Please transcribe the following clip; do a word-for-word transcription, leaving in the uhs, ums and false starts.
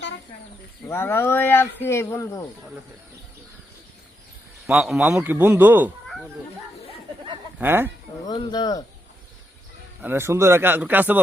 বাবা ওই আছি বন্ধু। মামুর কি বন্ধু? হ্যাঁ বন্ধু। সুন্দর কাছে।